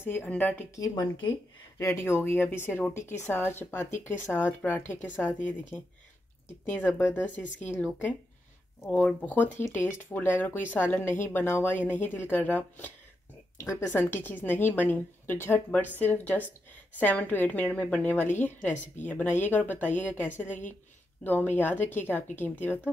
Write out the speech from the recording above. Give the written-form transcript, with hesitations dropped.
से अंडा टिक्की बनके रेडी हो गई। अब इसे रोटी के साथ, चपाती के साथ, पराठे के साथ, ये देखें कितनी ज़बरदस्त इसकी लुक है और बहुत ही टेस्टफुल है। अगर कोई सालन नहीं बना हुआ या नहीं दिल कर रहा, कोई पसंद की चीज़ नहीं बनी, तो झटपट सिर्फ just 7 to 8 minute में बनने वाली ये रेसिपी है। बनाइएगा और बताइएगा कैसे लगी। दुआ में याद रखिएगा। आपकी कीमती वक्त।